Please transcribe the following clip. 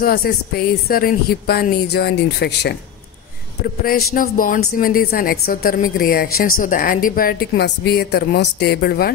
As a spacer in hip and knee joint infection. Preparation of bone cement is an exothermic reaction, so the antibiotic must be a thermostable one.